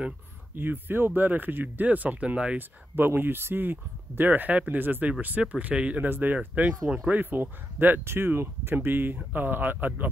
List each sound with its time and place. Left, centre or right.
0.6 s speech: right
3.2 s speech: right
5.4 s speech: right
6.0 s speech: right